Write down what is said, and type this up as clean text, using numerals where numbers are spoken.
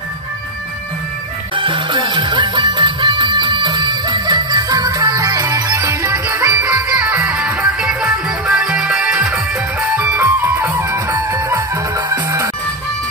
(no speech)